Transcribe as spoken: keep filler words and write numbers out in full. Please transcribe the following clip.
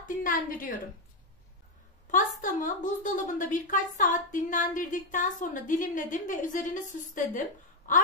Dinlendiriyorum. Pastamı buzdolabında birkaç saat dinlendirdikten sonra dilimledim ve üzerini süsledim.